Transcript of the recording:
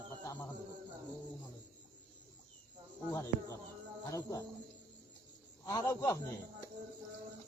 আমার ও হারাই হারাউকা হারাউকা আপনি।